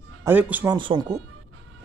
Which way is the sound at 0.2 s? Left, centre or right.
Centre.